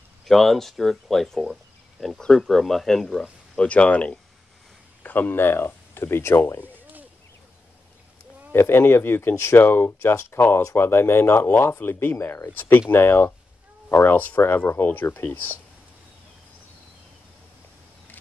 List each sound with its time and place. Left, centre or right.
0.2 s speech: centre
3.5 s speech: left
5.0 s speech: left
6.6 s a sound: right
8.5 s speech: left
10.1 s speech: left
10.7 s speech: left